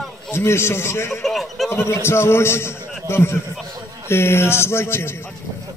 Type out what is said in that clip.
Zmieszczą się, a potem całość. Dobrze. Słuchajcie.